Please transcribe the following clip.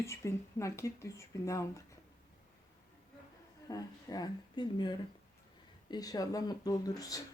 3000 nakit, 3000 aldık. Ha, yani bilmiyorum. İnşallah mutlu oluruz.